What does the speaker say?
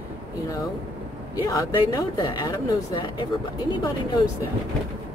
You know, yeah, they know that. Adam knows that. Everybody, anybody knows that.